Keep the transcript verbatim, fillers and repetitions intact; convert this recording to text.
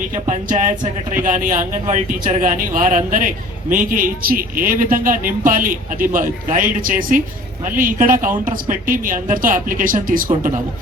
మీకే పంచాయత్ సెక్రటరీ కానీ, అంగన్వాడీ టీచర్ కానీ వారందరే మీకే ఇచ్చి ఏ విధంగా నింపాలి అది గైడ్ చేసి, మళ్ళీ ఇక్కడ కౌంటర్స్ పెట్టి మీ అందరితో అప్లికేషన్ తీసుకుంటున్నాము.